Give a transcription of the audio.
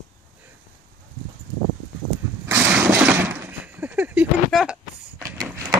You're nuts.